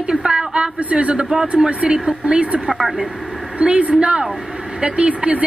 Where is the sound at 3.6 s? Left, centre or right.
Right.